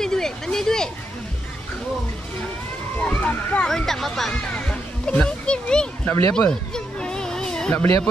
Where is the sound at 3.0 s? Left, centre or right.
Centre.